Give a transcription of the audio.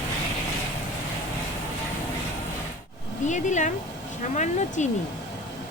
দিয়ে দিলাম সামান্য চিনি।